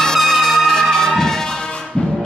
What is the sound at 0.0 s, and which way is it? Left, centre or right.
Music, centre.